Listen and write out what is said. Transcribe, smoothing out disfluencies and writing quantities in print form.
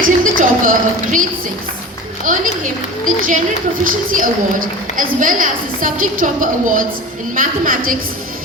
Him the topper of grade 6, earning him the General Proficiency Award as well as the Subject Topper Awards in Mathematics,